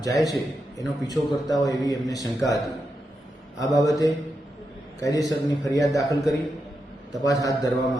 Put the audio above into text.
જાય છે એનો પીછો કરતા હોય એવી એમને શંકા હતી. આ બાબતે કાયદેસરની ફરિયાદ દાખલ કરી તપાસ હાથ ધરવામાં.